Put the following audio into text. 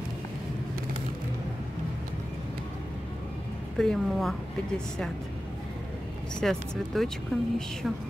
Примула 50. Вся с цветочками еще.